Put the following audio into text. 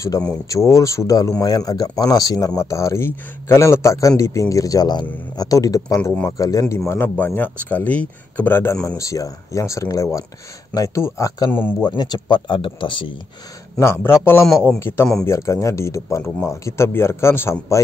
Sudah muncul, sudah lumayan agak panas sinar matahari, kalian letakkan di pinggir jalan atau di depan rumah kalian di mana banyak sekali keberadaan manusia yang sering lewat. Nah, itu akan membuatnya cepat adaptasi. Nah, berapa lama Om kita membiarkannya di depan rumah? Kita biarkan sampai